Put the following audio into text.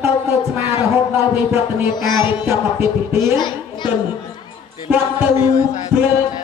តូចស្មារហូតដល់វិវឌ្ឍនាការរៀបចំអាពាហ៍ពិពាហ៍ទុនគាត់ទៅវាល។